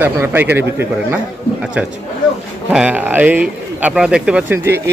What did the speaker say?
আপনারা পাইকারি বিক্রি করেন না? আচ্ছা আচ্ছা, হ্যাঁ, এই আপনারা দেখতে পাচ্ছেন যে।